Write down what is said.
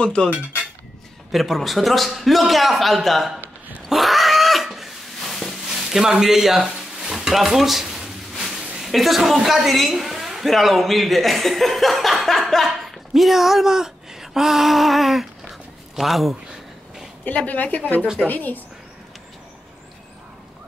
Montón. Pero por vosotros, lo que haga falta. ¡Ah! ¿Qué más, Mireia? Ràfols. Esto es como un catering, pero a lo humilde. Mira, Alma. ¡Ah! ¡Wow! Es la primera vez que come tortellinis.